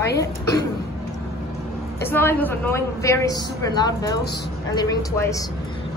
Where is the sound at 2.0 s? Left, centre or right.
Centre.